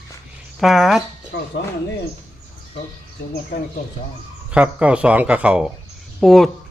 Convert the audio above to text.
ปาด 92อันนี้เขาถึงว่ากัน92 ครับ92กับเขาปู